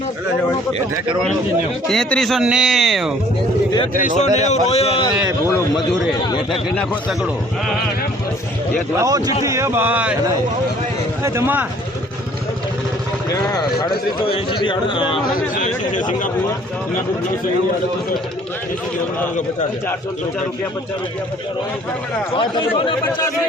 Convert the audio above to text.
3390. 3390 royal. બોલો મધુરે હેઠે કરી નાખો તગડો. એક આવો ચિઠ્ઠી હે ભાઈ. ધમા. 3780 થી 3880 છે સિંગાપુર. સિંગાપુર 900, 3880 થી 950. 450 રૂપિયા, 50 રૂપિયા, 50.